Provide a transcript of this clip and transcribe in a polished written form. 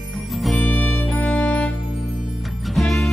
(no speech)